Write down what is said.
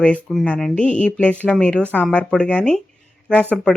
వేసుకుంటున్నానండి. ఈ ప్లేస్లో మీరు సాంబార్ పొడి కానీ రసం పొడి.